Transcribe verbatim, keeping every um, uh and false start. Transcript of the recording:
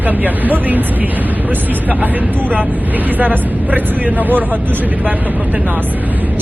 Там як Новинський, російська агентура, який зараз працює на ворога дуже відверто проти нас.